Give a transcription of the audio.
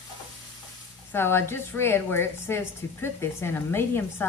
So I just read where it says to put this in a medium-sized